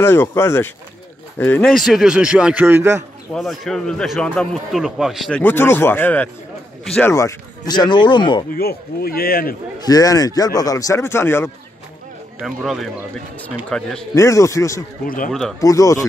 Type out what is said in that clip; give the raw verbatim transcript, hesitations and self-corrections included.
Yok kardeş. Ee, ne hissediyorsun şu an köyünde? Valla köyümüzde şu anda mutluluk bak işte. Mutluluk var. Evet. Güzel var. Bu senin oğlun mu? Bu yok, bu yeğenim. Yeğenin. Gel bakalım seni bir tanıyalım. Ben buralıyım abi. İsmim Kadir. Nerede oturuyorsun? Burada. Burada. Burada oturuyorsun.